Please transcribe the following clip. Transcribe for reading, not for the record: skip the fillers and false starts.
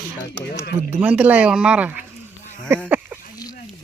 బుద్ధిమంతులు ఉన్నారా?